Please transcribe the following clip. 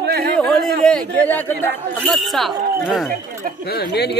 होळी रे गेल्या करता समस्या।